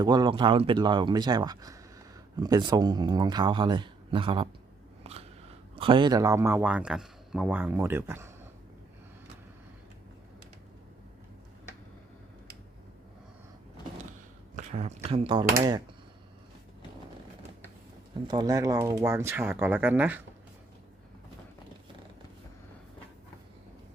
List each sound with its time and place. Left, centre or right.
0.0 s speech: centre
5.0 s scissors: right
5.7 s speech: right
14.5 s speech: right
18.3 s speech: centre